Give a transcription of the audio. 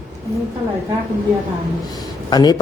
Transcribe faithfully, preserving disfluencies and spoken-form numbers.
อันนี้เท่าไหร่คะคุณเบียร์ถาม อันนี้